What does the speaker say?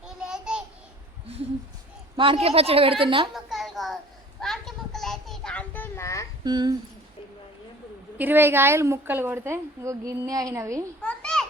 మామిడికాయ పచ్చడి పెడుతున్నా. 20 కాయలు ముక్కలు కొడితే ఇంకో గిన్నె అయినవి.